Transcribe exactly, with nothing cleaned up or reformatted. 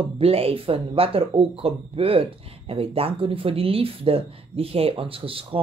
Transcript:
Blijven, wat er ook gebeurt. En wij danken u voor die liefde die gij ons geschonken.